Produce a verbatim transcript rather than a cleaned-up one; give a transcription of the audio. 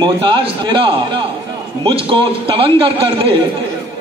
मोहताज तेरा मुझको तवंगर कर दे।